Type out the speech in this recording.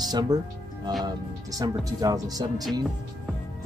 December 2017.